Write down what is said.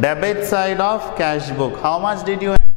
Debit side of cash book. How much did you